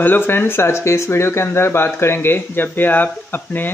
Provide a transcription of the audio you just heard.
hello friends, आज के इस वीडियो के अंदर बात करेंगे जब भी आप अपने